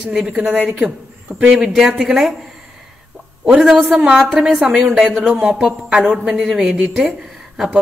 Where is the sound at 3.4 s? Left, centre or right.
Centre.